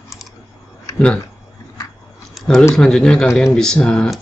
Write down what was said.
Nah, lalu selanjutnya kalian bisa